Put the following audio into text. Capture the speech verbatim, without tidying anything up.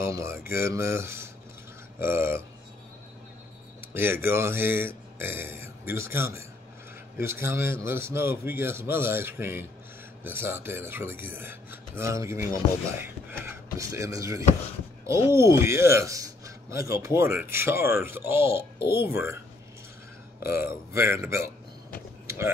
Oh my goodness. Uh, yeah, go ahead and leave us a comment. Leave us a comment and let us know if we got some other ice cream that's out there that's really good. Now, give me one more bite just to end this video. Oh, yes. Michael Porter charged all over uh, Vanderbilt. All right.